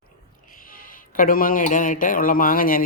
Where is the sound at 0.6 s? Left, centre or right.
Left.